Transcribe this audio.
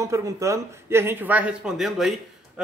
Perguntando e a gente vai respondendo aí.